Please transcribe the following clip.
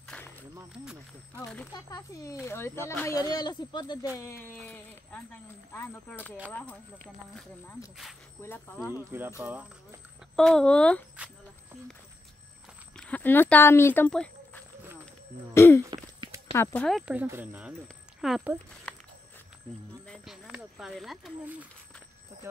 Es más o menos, pues. Ahorita casi, ahorita la mayoría de los hipotes de andan en, ah, no, pero los de abajo es lo que andan entrenando. Cuila para abajo. Sí, cuila para abajo. Oh. No las chinches. No estaba Milton, pues. No. No. Ah, pues a ver, perdón. Entrenando. Ah, pues. Anda entrenando para adelante, mi amor. Porque